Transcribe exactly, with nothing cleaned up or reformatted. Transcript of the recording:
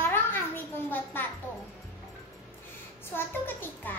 Seorang ahli pembuat patung. Suatu ketika,